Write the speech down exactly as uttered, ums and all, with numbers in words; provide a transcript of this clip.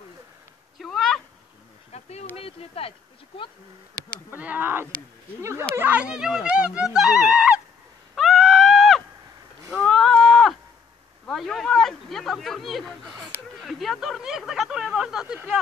Чего? Коты умеют летать. Ты же кот? Блядь! Нихуя они не умеют летать! А-а-а! Твою мать! Где там турник? Где турник, за который я должна цепляться?